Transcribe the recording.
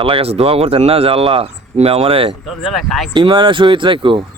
আল্লাহর কাছে দোয়া করতেন না যে আল্লাহ তুমি আমারে ইমানের সহিত রাখো।